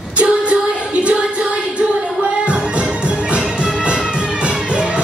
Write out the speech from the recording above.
Do it, do it, you do it, do it, you're doing it well.